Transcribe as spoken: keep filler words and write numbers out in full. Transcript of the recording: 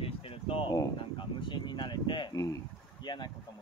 してると、うんなんか無心になれて、うん。嫌なことも。